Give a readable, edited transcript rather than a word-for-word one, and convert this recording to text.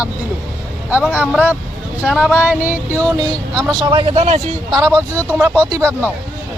দিল। এবং আমরা সেনাবাহিনী, টিউনি আমরা সবাইকে জানাইছি, তারা বলছে যে তোমরা প্রতিবাদ নাও।